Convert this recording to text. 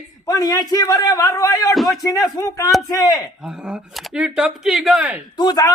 પણ 80 વરે વારો આવ્યો, ડોશીને શું કામ છે? ઈ ટપકી ગઈ. તું જા.